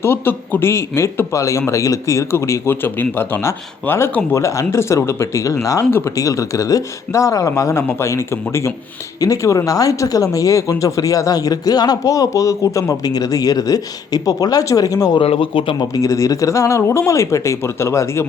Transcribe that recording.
தூத்துக்குடி மேட்டுப்பாளையம் ரயிலுக்கு இருக்கக்கூடிய கோச் அப்படின்னு பார்த்தோன்னா வழக்கம் போல் அன்ரிசர்வ்டு பெட்டிகள் 4 பெட்டிகள் இருக்கிறது. தாராளமாக நம்ம பயணிக்க முடியும். இன்றைக்கி ஒரு ஞாயிற்றுக்கிழமையே கொஞ்சம் ஃப்ரீயாக தான் இருக்குது. ஆனால் போக போக கூட்டம் அப்படிங்கிறது ஏறுது. இப்போ பொள்ளாச்சி வரைக்குமே ஓரளவு கூட்டம் அப்படிங்கிறது இருக்கிறது. ஆனால் உடுமலைப்பேட்டையை பொறுத்தளவு அதிகமாக.